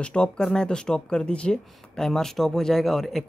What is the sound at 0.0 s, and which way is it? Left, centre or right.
Speech, centre.